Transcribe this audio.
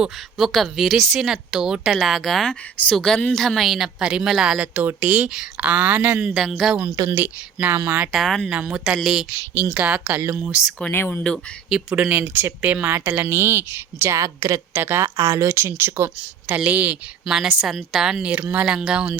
ఒక విరిసిన తోటలాగా సుగంధమైన పరిమళాలతోటి ఆనందంగా ఉంటుంది. నా మాట నమ్ము తల్లి. ఇంకా కళ్ళు మూసుకొనే ఉండు. ఇప్పుడు నేను చెప్పే మాటలని జాగ్రత్తగా ఆలోచించుకో తల్లి. మనసంతా నిర్మలంగా ఉంది.